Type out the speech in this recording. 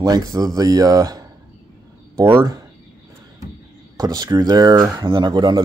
Length of the board. Put a screw there, and then I'll go down to